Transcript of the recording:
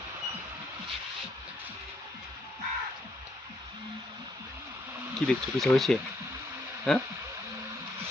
কি দেখছো? কিছু হয়েছে? হ্যাঁ।